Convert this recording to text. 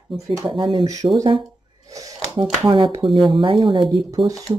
On fait pas la même chose, hein. On prend la première maille, on la dépose sur